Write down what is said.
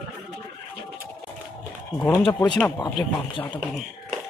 গরম যা পড়েছে না, বাপরে বাপ, যা তা গরম।